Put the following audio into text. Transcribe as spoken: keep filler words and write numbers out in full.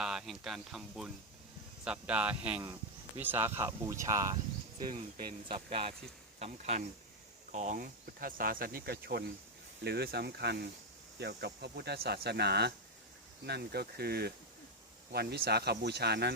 แห่งการทำบุญ สัปดาห์แห่งวิสาขบูชา ซึ่งเป็นสัปดาห์ที่สำคัญของพุทธศาสนิกชน หรือสำคัญเกี่ยวกับพระพุทธศาสนา นั่นก็คือวันวิสาขบูชานั้น